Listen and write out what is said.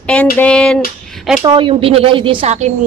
And then, ito yung binigay din sa akin.